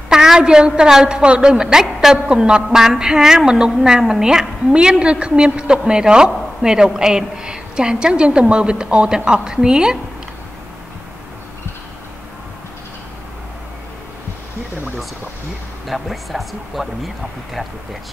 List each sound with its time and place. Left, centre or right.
0.1 s a woman's voice: centre
15.9 s speech: centre